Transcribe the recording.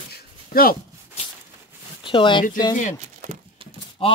Go. Two action. Hit you again.